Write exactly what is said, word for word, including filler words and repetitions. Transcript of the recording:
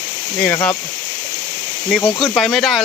นี่นะครับ นี่คงขึ้นไปไม่ได้